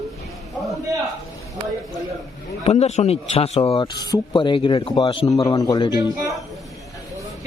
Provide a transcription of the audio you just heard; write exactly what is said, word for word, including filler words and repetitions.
પંદરસો ને છાસઠ, super A grade કપાસ, number one quality.